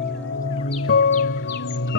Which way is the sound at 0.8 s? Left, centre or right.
Left.